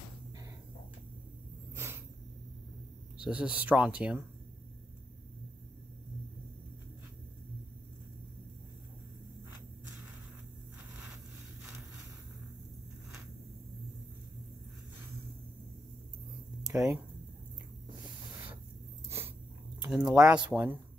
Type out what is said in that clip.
So this is strontium. Okay. And then the last one.